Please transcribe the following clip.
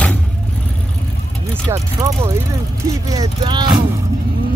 He's got trouble even keeping it down.